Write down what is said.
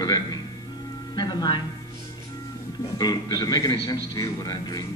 What does that mean? Never mind. Well, does it make any sense to you what I dreamed?